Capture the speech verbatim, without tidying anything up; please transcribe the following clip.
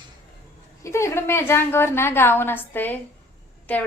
इथं इकडं माझ्या अंगावर ना गाऊन असतंय.